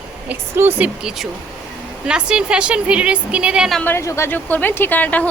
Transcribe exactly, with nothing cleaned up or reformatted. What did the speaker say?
Exclusive কিছু। Nasrin fashion, ভিডিওর স্ক্রিনে দেওয়া নাম্বারে যোগাযোগ করবেন। ঠিকানাটা।